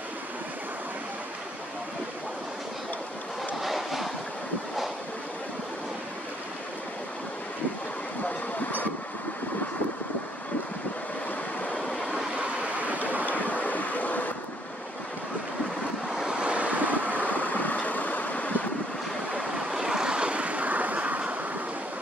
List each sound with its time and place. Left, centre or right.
3.6 s vehicle: centre
12.4 s waves: right
13.2 s vehicle: left
16.1 s vehicle: centre; by 17.3 s right
17.3 s vehicle: left
19.3 s vehicle: centre; by 21.5 s right